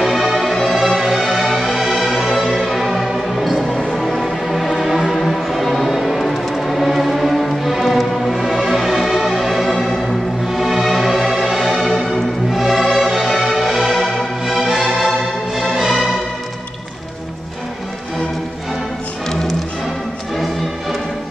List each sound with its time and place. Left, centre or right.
0.0 s music: centre
13.9 s music: centre
14.4 s music: centre